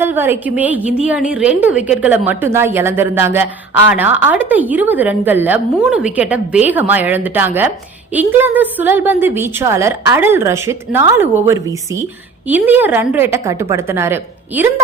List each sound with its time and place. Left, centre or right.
0.0 s a woman's voice: centre